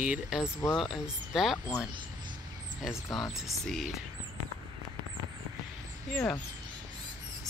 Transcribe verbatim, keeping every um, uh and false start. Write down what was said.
As well as that one has gone to seed. Yeah.